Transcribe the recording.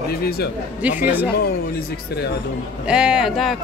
Diffuseur. Diffuseur. Les extraits هادو. آه.